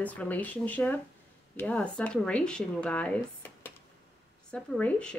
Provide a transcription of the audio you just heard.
This relationship. Yeah, separation, you guys. Separation.